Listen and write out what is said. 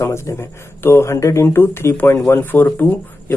समझने में। तो 100 इंटू 3.142 ये।